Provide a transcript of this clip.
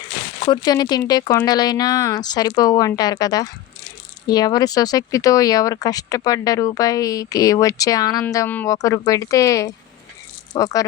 కూర్చొని తింటే కొండలైనా సరిపోవు అంటారు కదా. ఎవరి స్వశక్తితో ఎవరు కష్టపడ్డ రూపాయికి వచ్చే ఆనందం ఒకరు పెడితే ఒకరు.